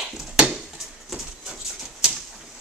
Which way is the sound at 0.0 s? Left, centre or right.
Centre.